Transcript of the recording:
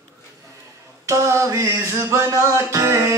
तावीज़ बना के।